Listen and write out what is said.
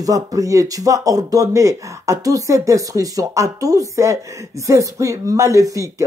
Tu vas prier, tu vas ordonner à toutes ces destructions, à tous ces esprits maléfiques.